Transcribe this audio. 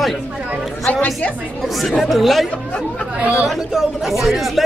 I guess I'm sitting at the light, and I look over and I see this lady.